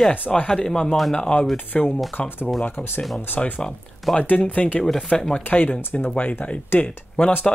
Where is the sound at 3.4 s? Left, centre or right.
Left.